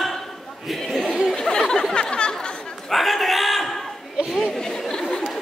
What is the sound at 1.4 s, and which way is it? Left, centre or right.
Chatter, centre.